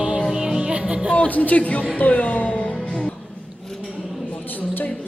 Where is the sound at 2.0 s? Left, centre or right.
Left.